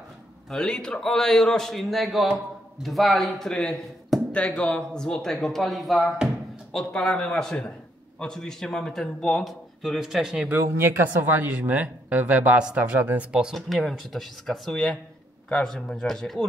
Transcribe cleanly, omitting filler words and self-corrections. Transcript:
Litr oleju roślinnego, 2 litry tego złotego paliwa. Odpalamy maszynę. Oczywiście mamy ten błąd, który wcześniej był, nie kasowaliśmy Webasta w żaden sposób. Nie wiem, czy to się skasuje. W każdym bądź razie.